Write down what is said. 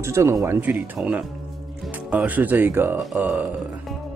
执政的玩具里头呢，是这个。